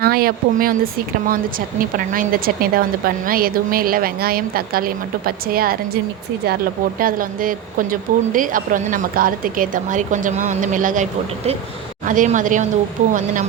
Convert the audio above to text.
நான் எப்போவுமே வந்து சீக்கிரமாக வந்து சட்னி பண்ணணும்னா இந்த சட்னி தான் வந்து பண்ணுவேன். எதுவுமே இல்லை, வெங்காயம் தக்காளி மட்டும் பச்சையாக அரிஞ்சு மிக்ஸி ஜாரில் போட்டு அதில் வந்து கொஞ்சம் பூண்டு, அப்புறம் வந்து நம்ம காரத்துக்கு ஏற்ற மாதிரி கொஞ்சமாக வந்து மிளகாய் போட்டுட்டு அதே மாதிரியே வந்து உப்பும் வந்து.